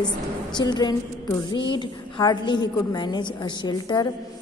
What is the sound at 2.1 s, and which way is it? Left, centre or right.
A woman's voice, centre.